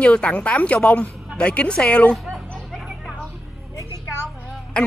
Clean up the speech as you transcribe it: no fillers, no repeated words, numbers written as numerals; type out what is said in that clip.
Như tặng 8 cho bông để kính xe luôn. Anh.